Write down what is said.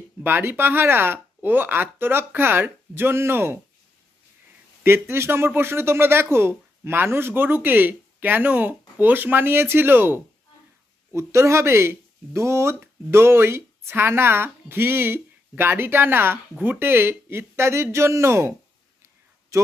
বাড়ি পাহারা ও আত্মরক্ষার জন্য। 33 নম্বর প্রশ্নে তোমরা দেখো, মানুষ গরুকে কেন পোষ মানিয়েছিল? উত্তর হবে দুধ, দই, ছানা, ঘি, গাড়ি টানা, ঘুঁটে ইত্যাদির জন্য।